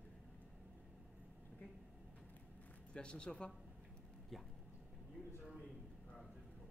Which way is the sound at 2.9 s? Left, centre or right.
Centre.